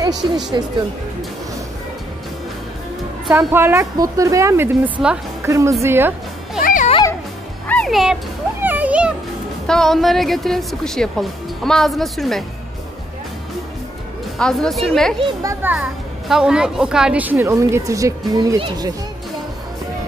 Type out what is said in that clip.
Eşin işte istiyorum. Sen parlak botları beğenmedin mi Sıla? Kırmızıyı. Anne burayı. Tamam, onlara götürelim, squishy yapalım. Ama ağzına sürme. Ağzına sürme. Baba. Tamam, onu o kardeşinin, onun getirecek, büyüğünü getirecek.